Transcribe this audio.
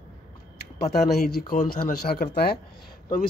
पता नहीं जी कौन सा नशा करता है। तो अभी।